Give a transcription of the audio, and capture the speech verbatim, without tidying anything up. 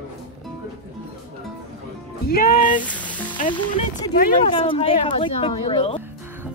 Yes! I wanted to do like um they have like the grill.